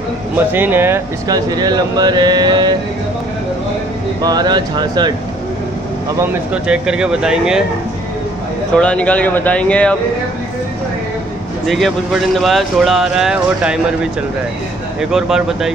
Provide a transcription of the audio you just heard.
Machine है, इसका serial number है 1266। अब हम इसको चेक करके बताएंगे, सोडा निकाल के बताएंगे। अब देखिए पुश बटन दबाया, सोडा आ रहा है और टाइमर भी चल रहा है। एक और बार बताइए।